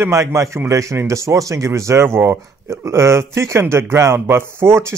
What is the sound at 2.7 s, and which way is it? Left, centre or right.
Speech, right.